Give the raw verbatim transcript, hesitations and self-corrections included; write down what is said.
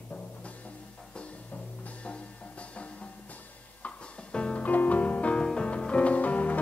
(no speech)